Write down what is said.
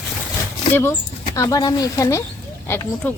দেব আবার আমি এখানে এক মুঠো।